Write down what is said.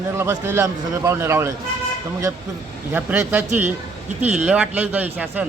बसलेले आमचे सगळे पाहुणे रावळे, तर मग ह्या प्रेताची किती हिल्ले वाटले जाईल शासन.